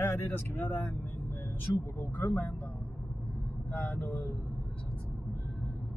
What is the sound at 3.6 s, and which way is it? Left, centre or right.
Speech, left.